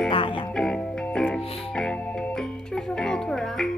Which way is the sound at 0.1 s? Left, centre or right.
Left.